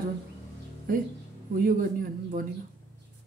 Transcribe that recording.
है। हो, यो गर्ने भनेको।